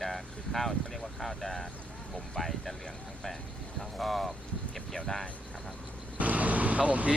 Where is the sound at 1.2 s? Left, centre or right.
Centre.